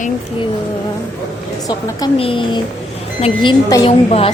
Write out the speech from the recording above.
Thank you. Pasok na kami. Naghintay yung bus.